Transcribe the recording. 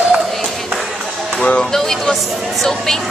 Well, Though it was so painful.